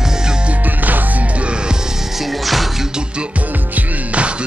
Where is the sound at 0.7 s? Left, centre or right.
Right.